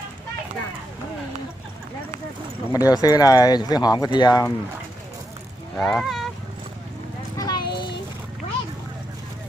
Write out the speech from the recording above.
น้องมาเดียวซื้ออะไรซื้อหอมกระเทียม เหรอ อะไร